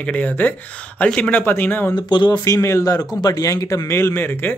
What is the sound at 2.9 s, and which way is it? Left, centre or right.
Speech, left.